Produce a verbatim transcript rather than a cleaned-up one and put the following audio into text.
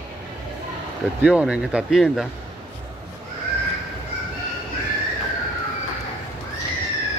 Cuestiones en esta tienda.